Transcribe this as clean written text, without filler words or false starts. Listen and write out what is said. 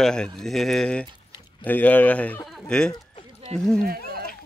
Alright, yeah. Are you alright? Eh?